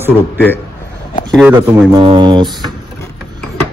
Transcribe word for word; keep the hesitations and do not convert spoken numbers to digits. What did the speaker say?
揃って綺麗だと思います。